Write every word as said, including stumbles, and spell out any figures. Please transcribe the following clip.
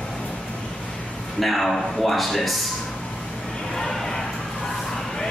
Now, watch this.